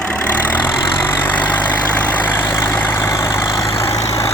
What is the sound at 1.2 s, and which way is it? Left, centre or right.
Vehicle, left.